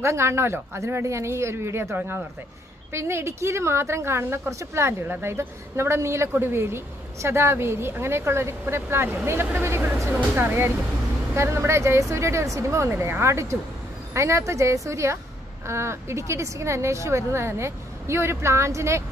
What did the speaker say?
മുഖം കാണണമല്ലോ, അതിനുവേണ്ടി ഞാൻ ഈ ഒരു വീഡിയോ തുടങ്ങാൻ ഓർത്തത്. പിന്നെ ഇടുക്കിയിൽ മാത്രം കാണുന്ന കുറച്ച് പ്ലാന്റുകൾ, അതായത് നമ്മുടെ നീലക്കൊടുവേലി, ശതാവേരി, അങ്ങനെയൊക്കെയുള്ള ഒരു കുറേ പ്ലാന്റ്. നീലക്കൊടുവേലി കുറിച്ച് നമുക്ക് അറിയായിരിക്കും, കാരണം നമ്മുടെ ജയസൂര്യയുടെ ഒരു സിനിമ വന്നില്ലേ, ആട് 2, അതിനകത്ത് ജയസൂര്യ ഇടുക്കി ഡിസ്ട്രിക്റ്റിനെ അന്വേഷിച്ച് വരുന്നത് തന്നെ ഈ ഒരു പ്ലാന്റിനെ.